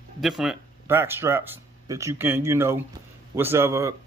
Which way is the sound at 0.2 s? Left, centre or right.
Centre.